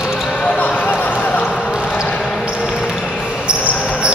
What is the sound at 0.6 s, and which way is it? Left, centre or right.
Basketball bounce, left.